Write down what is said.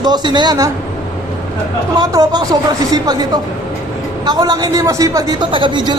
12 na yan ha. Yung mga tropa ko sobrang sisipag dito. Ako lang hindi masipag dito, taga-video.